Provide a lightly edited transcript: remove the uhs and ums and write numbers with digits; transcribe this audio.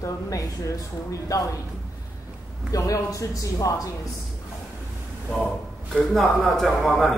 的美学处理到底有没有去计划性的思考？哦，可是那这样的话，那你。